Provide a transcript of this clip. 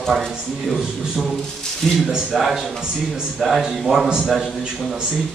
Parênteses, eu sou filho da cidade, eu nasci na cidade e moro na cidade desde quando nasci.